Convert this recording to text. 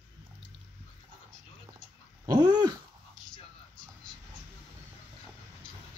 어.